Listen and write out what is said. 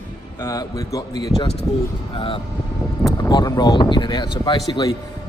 We've got the adjustable bottom roll in and out. So basically,